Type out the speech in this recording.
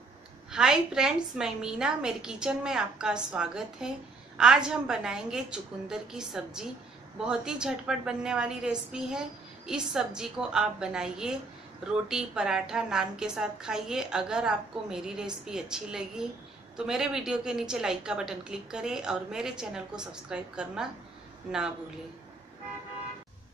Hi friends, मैं मीना, मेरे kitchen में आपका स्वागत है। आज हम बनाएंगे चुकंदर की सब्जी। बहुत ही झटपट बनने वाली रेसिपी है। इस सब्जी को आप बनाइए, रोटी, पराठा, नान के साथ खाइए। अगर आपको मेरी रेसिपी अच्छी लगी तो मेरे वीडियो के नीचे लाइक का बटन क्लिक करें और मेरे चैनल को सब्सक्राइब करना ना भूलें।